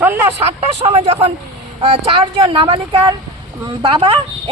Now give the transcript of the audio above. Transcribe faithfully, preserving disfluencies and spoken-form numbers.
সন্ধ্যা সাতটার সময় যখন আহ, চারজন নাবালিকার উম, বাবা।